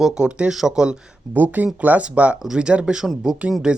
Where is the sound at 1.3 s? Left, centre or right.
Right.